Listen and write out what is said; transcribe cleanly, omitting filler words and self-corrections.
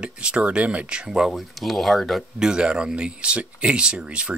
stored image. Well, it's a little hard to do that on the A series for